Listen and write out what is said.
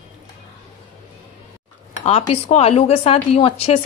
आप इसको आलू के साथ यूं अच्छे से।